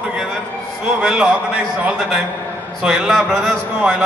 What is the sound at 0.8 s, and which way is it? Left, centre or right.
A man's voice, centre.